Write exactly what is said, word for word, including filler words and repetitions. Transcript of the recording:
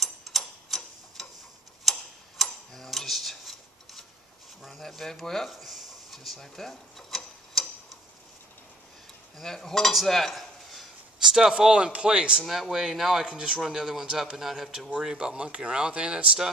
And I'll just run that bad boy up, just like that. And that holds that stuff all in place, and that way now I can just run the other ones up and not have to worry about monkeying around with any of that stuff.